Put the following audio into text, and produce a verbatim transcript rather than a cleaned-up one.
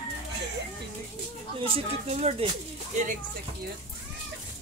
In-execute ni Lord eh. I-execute.